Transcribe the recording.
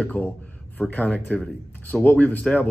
For connectivity. So what we've established.